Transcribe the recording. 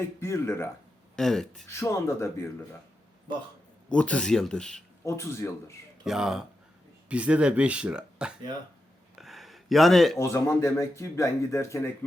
1 lira. Evet. Şu anda da 1 lira. Bak. 30 yıldır. 30 yıldır. Ya bizde de 5 lira. Ya. Yani O zaman demek ki ben giderken ekmek